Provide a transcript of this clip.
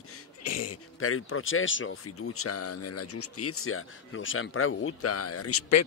E per il processo fiducia nella giustizia l'ho sempre avuta, rispetto.